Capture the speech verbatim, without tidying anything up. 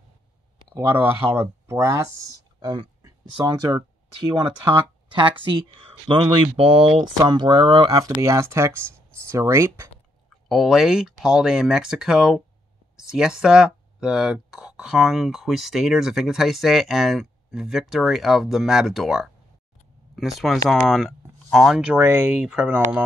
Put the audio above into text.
Guadalajara Brass. Um, the songs are Tijuana Ta- Taxi, Lonely Ball, Sombrero, After the Aztecs, Serape, Ole, Holiday in Mexico, Siesta, The Conquistadors, I think that's how you say it, and Victory of the Matador. And this one's on Andre Previn.